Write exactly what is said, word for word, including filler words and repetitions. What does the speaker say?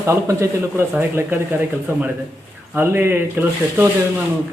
ತಾಲೂಕು ಪಂಚಾಯತಿಯಲ್ಲೂ ಕೂಡ ಸಹಾಯಕ ಲೆಕ್ಕಾಧಿಕಾರಿ ಕೆಲಸ ಮಾಡಿದೆ. ಅಲ್ಲಿ ಕೆಲವಷ್ಟು ಎಷ್ಟೋ ಜನ ನಾನು.